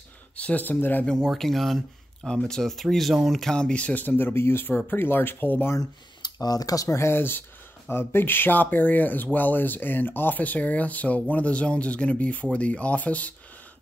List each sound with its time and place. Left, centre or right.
0.4 s speech: left
1.0 s speech: centre
2.2 s speech: centre
3.5 s speech: left
4.6 s speech: left
6.9 s speech: left
7.2 s speech: left